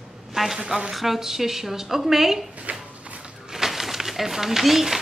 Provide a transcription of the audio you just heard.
Eigenlijk al mijn grote zusje was ook mee. En van die